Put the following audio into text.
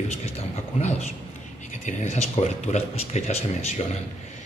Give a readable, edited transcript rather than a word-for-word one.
Que están vacunados y que tienen esas coberturas pues que ya se mencionan.